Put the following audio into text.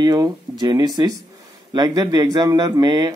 Angiogenesis. Like that, the examiner may